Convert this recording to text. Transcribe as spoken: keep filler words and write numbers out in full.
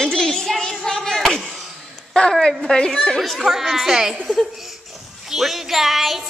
Denise. All right, buddy. What does Cartman say? You guys.